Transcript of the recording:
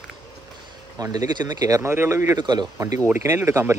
വണ്ടിയിലേക്ക് ചെന്ന് കയറണവരെയുള്ള വീഡിയോ എടുക്കാമല്ലോ, വണ്ടി ഓടിക്കണേലും എടുക്കാൻ പറ്റില്ല.